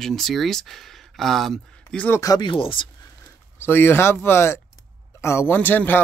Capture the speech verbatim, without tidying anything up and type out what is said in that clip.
Series. Um, these little cubby holes. So you have uh, uh, one ten power.